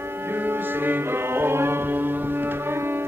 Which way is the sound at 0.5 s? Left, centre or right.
Right.